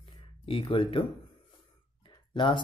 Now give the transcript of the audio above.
Equal to last.